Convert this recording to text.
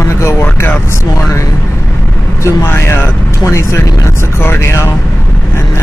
To go work out this morning, do my 20-30 minutes of cardio, and